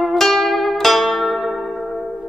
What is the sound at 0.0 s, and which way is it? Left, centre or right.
Zither, centre.